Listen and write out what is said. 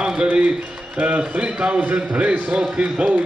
Hungary, 3000 race walking boy.